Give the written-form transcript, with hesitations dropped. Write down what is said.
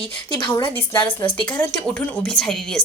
ती भावना दिसणारच नसते, कारण ती उठून उभीच राहिलेली असते.